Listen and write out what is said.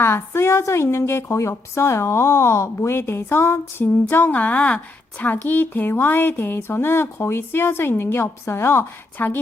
쓰여져 있는 게 거의 없어요. 뭐에 대해서? 진정한 자기 대화에 대해서는 거의 쓰여져 있는 게 없어요. 자기